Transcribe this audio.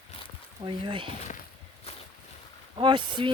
Ой-ой. Ось він.